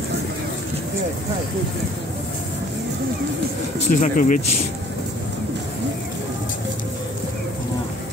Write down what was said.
She looks like a witch.